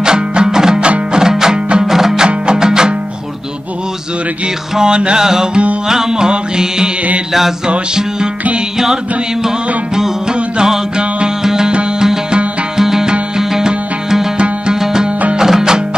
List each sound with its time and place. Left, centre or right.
0.0 s music: centre
2.2 s music: centre
4.7 s music: right
10.6 s music: right
15.3 s music: centre